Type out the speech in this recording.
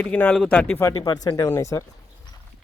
వీటికి నాలుగు 30-40% ఉన్నాయి సార్.